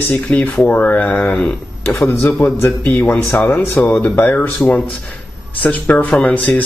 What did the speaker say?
Basically for the Zopo ZP1000, so the buyers who want such performances,